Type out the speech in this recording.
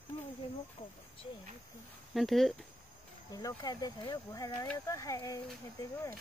Nên thứ.